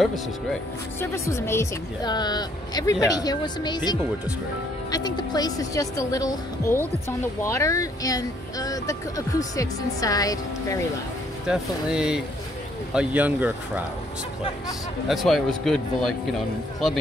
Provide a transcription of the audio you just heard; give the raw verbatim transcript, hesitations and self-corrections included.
Service was great. Service was amazing. Yeah. Uh, everybody Yeah. here was amazing. People were just great. I think the place is just a little old. It's on the water, and uh, the acoustics inside, very loud. Definitely a younger crowd's place. That's why it was good for, like, you know, clubbing.